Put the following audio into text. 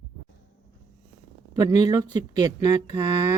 วันนี้-17นะคะ